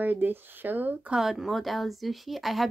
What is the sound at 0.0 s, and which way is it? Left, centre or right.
Speech, right.